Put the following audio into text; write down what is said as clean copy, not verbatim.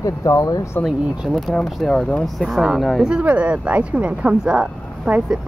A dollar something each, and look at how much they are. They're only $6.99. This is where the ice cream man comes up, buys it.